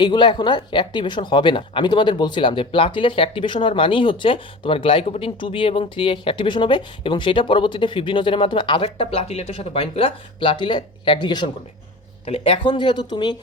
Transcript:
এগুলো এখন আর অ্যাক্টিভেশন হবে না। আমি তোমাদের বলছিলাম যে প্লাটিলেট অ্যাক্টিভেশন হওয়ার মানেই হচ্ছে তোমার গ্লাইকোপ্রোটিন 2B এবং 3A activation হবে এবং সেটা পরবর্তীতে ফিব্রিনোজেনের মাধ্যমে আরেকটা প্লাটিলেটের সাথে বাইন্ড করে প্লাটিলেট অ্যাগ্রিগেশন করবে। তাহলে এখন যেহেতু তুমি